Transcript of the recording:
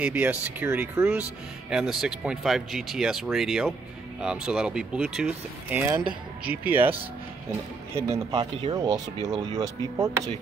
ABS Security Cruise, and the 6.5 GTS radio. So that'll be Bluetooth and GPS. And hidden in the pocket here will also be a little USB port, so you